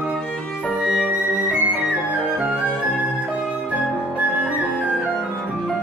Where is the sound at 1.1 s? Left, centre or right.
Right.